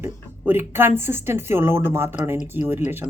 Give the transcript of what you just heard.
ഒരു കൺസിസ്റ്റൻസി ഉള്ളതുകൊണ്ട് മാത്രമാണ് എനിക്ക് ഈ 1 ലക്ഷം.